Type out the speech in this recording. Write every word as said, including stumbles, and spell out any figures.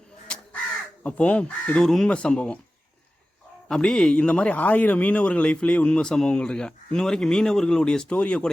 அப்போது இது ஒரு உண்மை சம்பவம். அப்படி இந்த மாதிரி ஆயிரம் மீனவர்கள் லைஃப்லேயே உண்மை சம்பவங்கள் இருக்கா. இன்ன வரைக்கும் மீனவர்களுடைய ஸ்டோரியை கூட.